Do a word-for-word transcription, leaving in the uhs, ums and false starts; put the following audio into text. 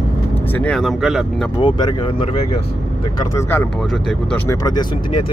Seniai anam gale nebuvau Berge, Norvegijos, tai kartais galim pavažiuoti, jeigu dažnai pradės siuntinėti.